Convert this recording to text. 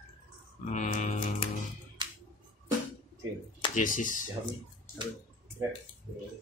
Okay. Jessis. You help me? Help me.